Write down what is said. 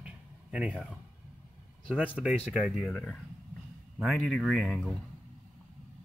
Anyhow, so that's the basic idea there. 90-degree angle.